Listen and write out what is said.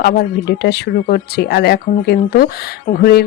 আবার ভিডিওটা শুরু করছি। আর এখন কিন্তু ঘড়ির